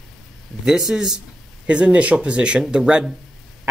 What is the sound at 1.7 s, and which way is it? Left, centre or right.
Speech, centre.